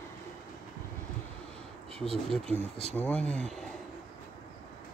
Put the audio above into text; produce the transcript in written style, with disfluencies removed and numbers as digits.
Все закреплено к основанию.